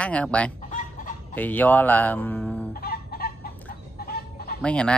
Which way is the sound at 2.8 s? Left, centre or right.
Left.